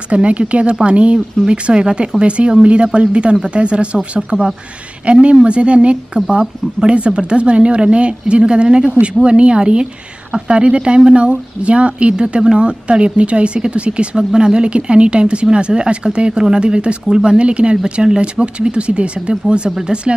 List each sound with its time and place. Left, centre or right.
0.1 s speech: right